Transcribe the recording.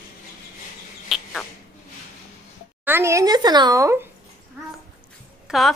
ఏం చేస్తున్నావు? కాఫీ.